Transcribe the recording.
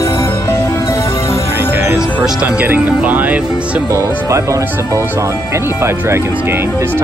Alright guys, first time getting the 5 symbols, 5 bonus symbols on any Five Dragons game. This time.